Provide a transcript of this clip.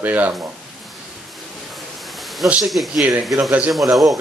Pegamos. No sé qué quieren, que nos callemos la boca.